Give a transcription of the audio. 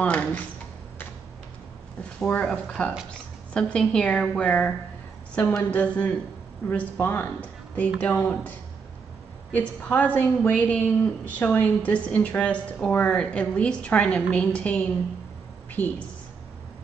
Wands, the Four of Cups. Something here where someone doesn't respond. They don't. It's pausing, waiting, showing disinterest, or at least trying to maintain peace.